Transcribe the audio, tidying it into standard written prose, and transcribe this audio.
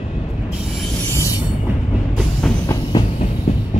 (no speech)